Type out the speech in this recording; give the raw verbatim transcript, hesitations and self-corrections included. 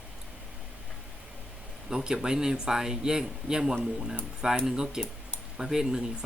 เราเก็บไว้ในไฟล์แยกแยกหมวดหมู่นะครับ ไฟล์หนึ่งก็เก็บประเภทหนึ่งอีก